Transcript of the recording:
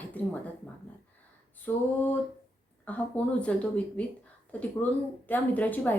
काहीतरी मदत मागणार. सो हा फोन उचलतो वित, तर तिकडून त्या मित्राची बायको.